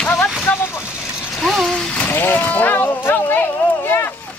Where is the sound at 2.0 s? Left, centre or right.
Left.